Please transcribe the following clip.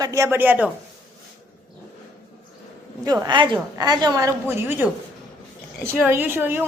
કડિયા બડિયા તો. જો આ જો, આ જો મારું ભૂર્યું જો, શોયું શોયું.